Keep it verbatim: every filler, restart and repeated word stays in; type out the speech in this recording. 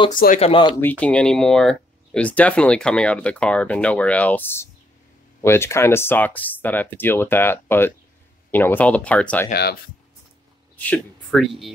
Looks like I'm not leaking anymore. It was definitely coming out of the carb and nowhere else, which kind of sucks that I have to deal with that, but you know, with all the parts I have, it should be pretty easy.